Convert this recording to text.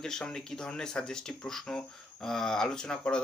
সামনে কী ধরনের সাজেস্টিভ প্রশ্ন আলোচনা করা।